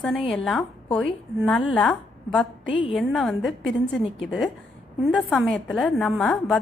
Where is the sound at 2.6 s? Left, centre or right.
Left.